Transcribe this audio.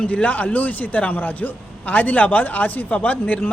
జిల్లా అల్లూరి సీతారామరాజు, ఆదిలాబాద్, ఆసిఫాబాద్, నిర్మల్.